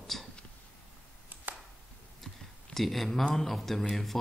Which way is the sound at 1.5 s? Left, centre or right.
Right.